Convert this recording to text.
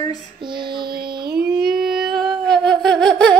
Yeah.